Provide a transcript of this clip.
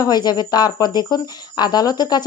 হয়ে যাবে। তারপর দেখুন আদালতের কাছে।